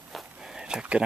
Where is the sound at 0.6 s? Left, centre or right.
Centre.